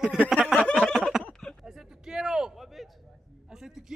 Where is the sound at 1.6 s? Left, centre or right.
Centre.